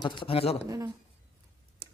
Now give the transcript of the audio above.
他应该知道的。